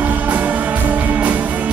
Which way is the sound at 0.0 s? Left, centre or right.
Right.